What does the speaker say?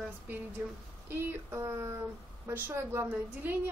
Спереди. И большое главное отделение.